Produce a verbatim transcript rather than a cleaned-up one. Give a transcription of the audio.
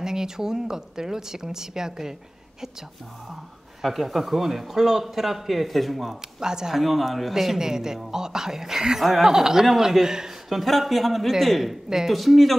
반응이 좋은 것들로 지금 집약을 했죠. 아, 약간 그거네요. 컬러 테라피의 대중화, 맞아요. 당연화를 하신 네, 네, 분이네요. 네. 어, 아, 예. 아니, 아니, 왜냐면 이게 전 테라피 하면 일 대일 네, 네. 또 심리적.